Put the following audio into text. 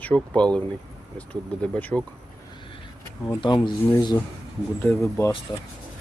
Бачок паливний. Ось тут буде бачок. Вон там знизу буде вебаста.